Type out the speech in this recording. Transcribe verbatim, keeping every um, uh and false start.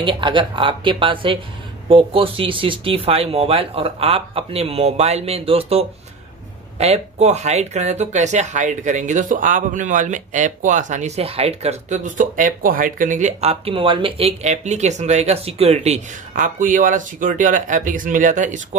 अगर आपके पास है Poco C sixty five mobile और आप अपने मोबाइल में दोस्तों ऐप को हाइड करना है तो कैसे हाइड करेंगे। दोस्तों आप अपने मोबाइल में ऐप को आसानी से हाइड कर सकते हो। दोस्तों ऐप को हाइड करने के लिए आपके मोबाइल में एक एप्लीकेशन रहेगा सिक्योरिटी, आपको ये वाला सिक्योरिटी वाला एप्लीकेशन मिल जाता है, इसको।